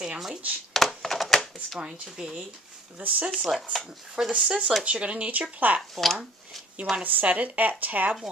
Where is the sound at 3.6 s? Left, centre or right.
Centre.